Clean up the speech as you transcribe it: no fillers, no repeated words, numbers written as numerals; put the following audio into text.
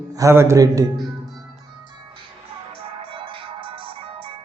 Have a great day.